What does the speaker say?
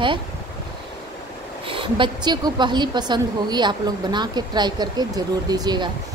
है, बच्चे को पहली पसंद होगी। आप लोग बना के ट्राई करके ज़रूर दीजिएगा।